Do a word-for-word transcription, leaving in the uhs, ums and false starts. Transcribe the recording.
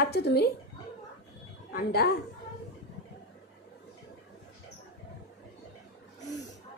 খাচ্ছ তুমি আন্ডা?